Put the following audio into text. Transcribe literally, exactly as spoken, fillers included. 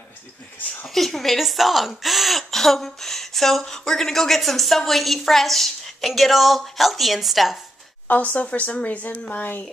I did make a song. You made a song. Um, so we're gonna go get some Subway Eat Fresh and get all healthy and stuff. Also, for some reason, my